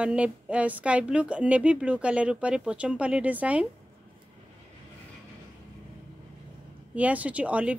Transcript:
Sky blue, navy blue colour ଉପରେ ପୋଚମପାଲି design. ଇଏ ଆସୁଛି ଅଲିଭ୍।